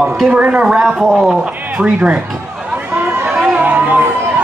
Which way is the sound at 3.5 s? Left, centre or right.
Right.